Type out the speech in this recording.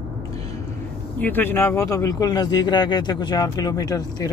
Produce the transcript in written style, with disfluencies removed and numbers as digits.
ये तो जनाब वो तो बिल्कुल नज़दीक रह गए थे, कुछ 4 किलोमीटर 13।